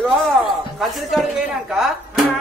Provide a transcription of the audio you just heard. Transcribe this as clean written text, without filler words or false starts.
కచ్చిరికాడు పోయినాక.